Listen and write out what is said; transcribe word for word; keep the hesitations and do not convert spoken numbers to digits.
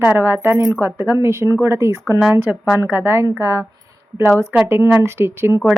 తర్వాత నేను కొత్తగా మిషన్ కూడా తీసుకున్నాను అని చెప్పాను కదా, ఇంకా blouse cutting and stitching కూడా.